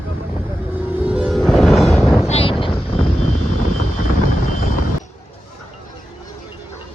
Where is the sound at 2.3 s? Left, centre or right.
Centre.